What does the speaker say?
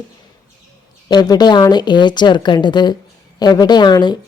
എവിടെയാണ് എ ചേർക്കേണ്ടത്, എവിടെയാണ്